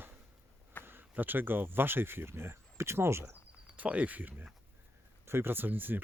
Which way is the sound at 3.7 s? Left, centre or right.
Right.